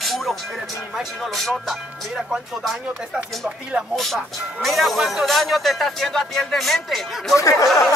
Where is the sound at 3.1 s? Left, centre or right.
Centre.